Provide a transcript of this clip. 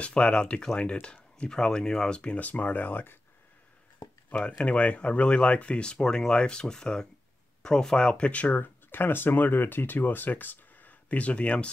Just flat out declined it. He probably knew I was being a smart aleck. But anyway, I really like these Sporting Lifes with the profile picture, kind of similar to a T206. These are the M6.